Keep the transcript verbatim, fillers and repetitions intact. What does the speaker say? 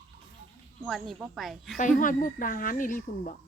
งวดนี้บ่ไป ไปฮอดมุกดาหารอีหลีพุ่นบ่